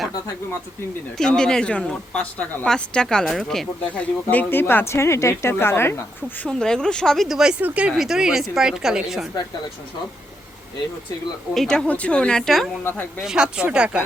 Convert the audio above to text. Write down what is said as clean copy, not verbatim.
অফারটা থাকবে মাত্র 3 দিনের। 3 দিনের জন্য। পাঁচটা কালার। পাঁচটা কালার, ওকে। ঝটপট দেখাই দিব। দেখতেই পাচ্ছেন, এটা একটা কালার, খুব সুন্দর। এগুলো সবই দুবাই সিল্কের ভিতরে inspired collection. Inspired collection সব। এই হচ্ছে এগুলো। এটা হচ্ছে ওড়নাটা, ওড়না থাকবে 700 টাকা।